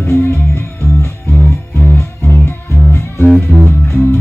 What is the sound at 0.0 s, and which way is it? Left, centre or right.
Music, left.